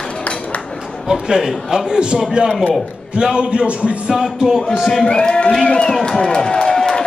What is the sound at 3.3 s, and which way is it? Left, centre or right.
Speech, right.